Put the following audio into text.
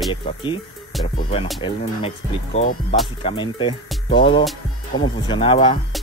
Proyecto aquí, pero pues bueno, él me explicó básicamente todo, cómo funcionaba.